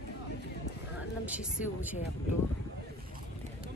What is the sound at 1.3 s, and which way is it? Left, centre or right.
Speech, centre.